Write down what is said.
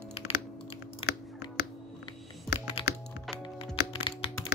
(no speech)